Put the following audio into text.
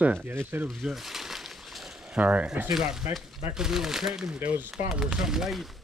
Yeah, they said it was good. All right. But see, like back over there on tracked them, there was a spot where something laid.